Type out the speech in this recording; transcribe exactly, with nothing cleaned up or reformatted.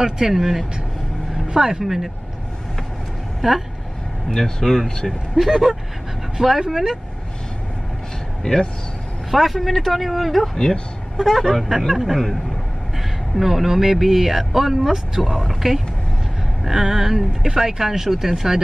Or ten minutes. Five minutes. Huh? Yes, we will see. Five minutes? Yes. Five minutes only will do? Yes. Five minutes. No, no, maybe uh, almost two hour, okay? And if I can shoot inside.